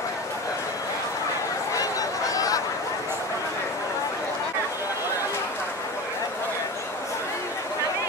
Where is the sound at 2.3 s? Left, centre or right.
Left.